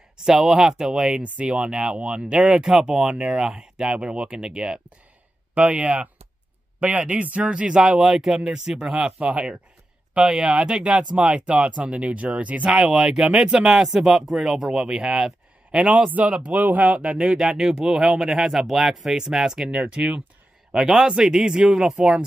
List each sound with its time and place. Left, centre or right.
0.2 s speech: centre
1.1 s speech: right
2.6 s speech: centre
8.0 s speech: centre
10.1 s speech: centre
12.7 s speech: centre
15.7 s speech: right; by 22.2 s centre